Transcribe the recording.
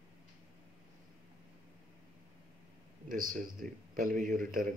This is the pelviureteric.